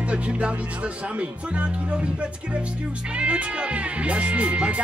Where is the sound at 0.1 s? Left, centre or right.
Right.